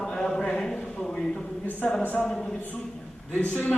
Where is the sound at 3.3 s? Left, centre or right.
Left.